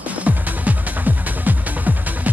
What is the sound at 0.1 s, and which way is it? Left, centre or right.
Music, right.